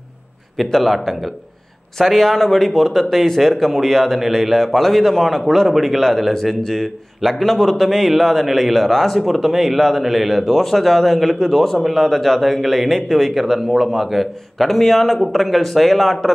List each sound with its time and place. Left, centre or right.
0.7 s a man's voice: centre
5.9 s a man's voice: centre